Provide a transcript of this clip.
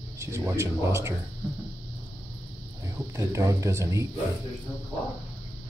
She's watching Buster. I hope that dog doesn't eat me. There's no clock.